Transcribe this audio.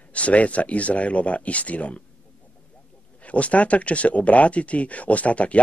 Sveca Izraelova istinom. Ostatak će se obratiti, ostatak.